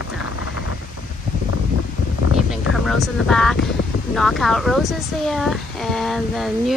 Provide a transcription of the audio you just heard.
Evening primrose in the back, knockout roses there, and the new